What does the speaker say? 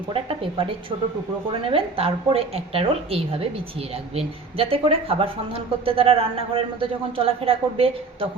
করে একটা পেপারের ছোট টুকরো করে নেবেন, তারপরে একটা রোল এইভাবে বিছিয়ে রাখবেন, যাতে করে খাবার সন্ধান করতে তারা রান্নাঘরের মধ্যে যখন চলাফেরা করবে তখন।